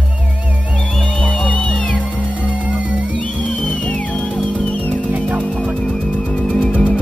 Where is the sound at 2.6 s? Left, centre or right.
Right.